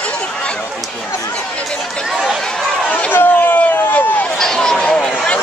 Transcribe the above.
No!